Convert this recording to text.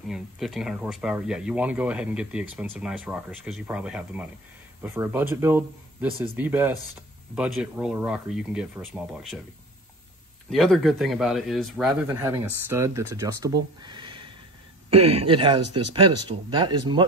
1500 horsepower, yeah, you want to go ahead and get the expensive, nice rockers because you probably have the money. But for a budget build, this is the best budget roller rocker you can get for a small block Chevy. The other good thing about it is rather than having a stud that's adjustable, it has this pedestal. That is much